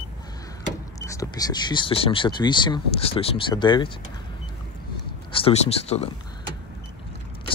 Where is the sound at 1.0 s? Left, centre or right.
Centre.